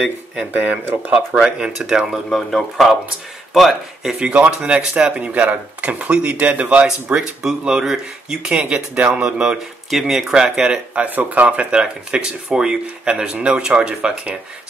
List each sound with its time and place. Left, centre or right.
0.5 s speech: right
1.1 s speech: centre
2.3 s speech: centre
4.5 s speech: right
7.2 s speech: centre
8.3 s speech: centre
9.8 s speech: centre
10.3 s speech: centre
11.1 s speech: right; by 14.3 s centre